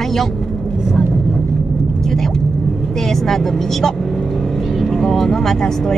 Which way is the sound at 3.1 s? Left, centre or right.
Centre.